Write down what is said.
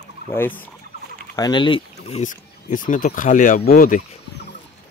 Guys finally इसने तो खा लिया, वो देख।